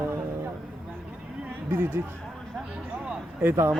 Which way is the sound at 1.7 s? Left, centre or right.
Right.